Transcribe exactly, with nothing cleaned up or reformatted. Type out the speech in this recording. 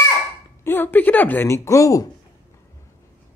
Yeah, pick it up, Danny. Go.